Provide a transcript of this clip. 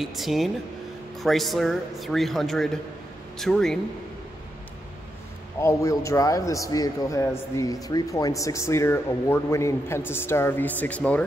18 Chrysler 300 Touring. All-wheel drive. This vehicle has the 3.6 liter award-winning Pentastar V6 motor.